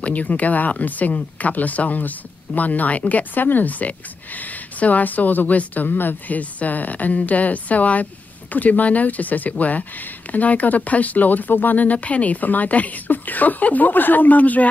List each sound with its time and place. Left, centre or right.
0.0 s speech: left